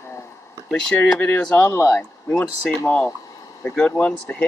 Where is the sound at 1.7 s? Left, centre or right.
Left.